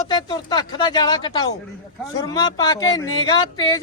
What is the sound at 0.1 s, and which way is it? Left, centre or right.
Speech, centre.